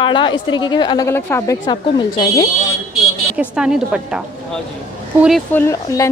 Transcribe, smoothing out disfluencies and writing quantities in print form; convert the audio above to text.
इस तरीके के अलग अलग फैब्रिक्स आपको मिल जाएंगे। पाकिस्तानी दुपट्टा पूरी फुल लेंथ।